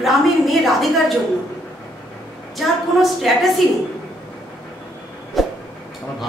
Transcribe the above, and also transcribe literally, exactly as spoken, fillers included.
গ্রামের মেয়ে রাধিকার জন্য, যার কোনো স্ট্যাটাসই নেই। আমার।